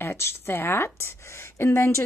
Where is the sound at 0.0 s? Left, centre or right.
Left.